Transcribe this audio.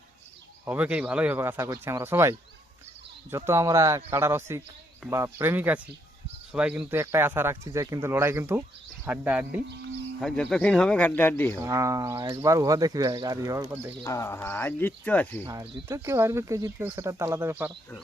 হবে কি ভালোই হবে আশা করছি আমরা সবাই। যত আমরা কাড়া রসিক বা প্রেমিক আছি সবাই কিন্তু একটাই আশা রাখছি যে কিন্তু লড়াই কিন্তু হাড্ডা হাড্ডি। হ্যাঁ, যতক্ষণ হবে হাড্ডাহাড্ডি হবে। হ্যাঁ, একবার উহা দেখবে আর ইহা একবার দেখবে। হ্যাঁ, আর জিততে আছে। আর জিতে কেউ হারবে কেউ জিতবে সেটা তো আলাদা ব্যাপার।